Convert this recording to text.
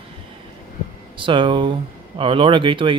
So our LoRa gateway